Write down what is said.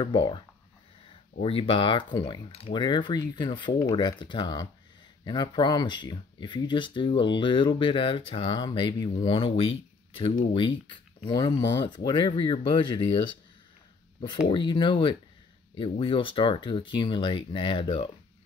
Bar, or you buy a coin, whatever you can afford at the time. And I promise you, if you just do a little bit at a time, maybe one a week, two a week, one a month, whatever your budget is, before you know it, it will start to accumulate and add up.